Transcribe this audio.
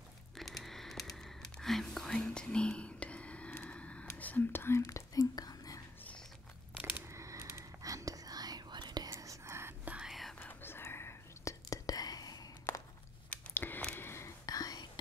I'm going to need some time to think on this and decide what it is that I have observed today. I.